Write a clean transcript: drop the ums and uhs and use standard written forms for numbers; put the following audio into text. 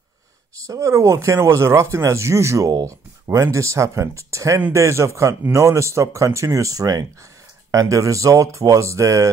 Semeru volcano was erupting as usual when this happened. 10 days of non-stop continuous rain, and the result was the